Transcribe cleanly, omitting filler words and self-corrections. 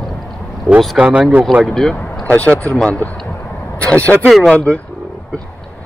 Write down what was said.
Oğuzkan hangi okula gidiyor? Taşa tırmandık. Taşa tırmandık.